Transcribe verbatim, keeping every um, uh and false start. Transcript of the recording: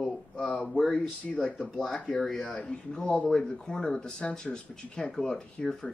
Uh, where you see like the black area, you can go all the way to the corner with the sensors, but you can't go out to here, for